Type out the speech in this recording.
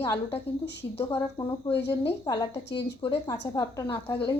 আলুটা কিন্তু সিদ্ধ করার কোনো প্রয়োজন নেই, কালারটা চেঞ্জ করে কাঁচা ভাবটা না থাকলেই।